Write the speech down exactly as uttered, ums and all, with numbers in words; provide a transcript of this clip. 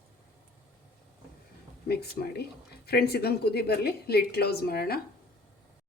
Mix ಮಾಡಿ friends. ಇದೊಂದು ಕುದಿ ಬರಲಿ, ಲಿಡ್ ಕ್ಲೋಸ್ ಮಾಡೋಣ.